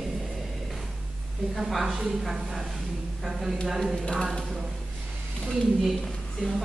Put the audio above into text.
è capace di catalizzare nell'altro. Quindi se non